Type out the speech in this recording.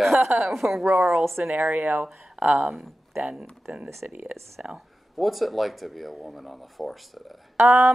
rural scenario than the city is. So, what's it like to be a woman on the force today?